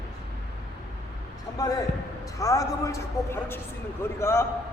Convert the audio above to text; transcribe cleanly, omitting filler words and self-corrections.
잔발에 자금을 잡고 바로 칠 수 있는 거리가.